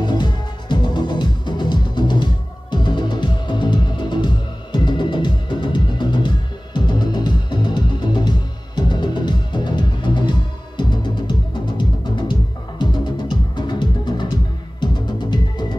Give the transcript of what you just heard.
(no speech)